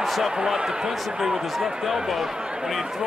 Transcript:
Himself a lot defensively with his left elbow when he throws.